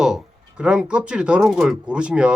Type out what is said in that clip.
그런 껍질이 더러운 걸 고르시면.